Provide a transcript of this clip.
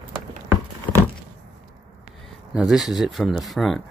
Now this is it from the front.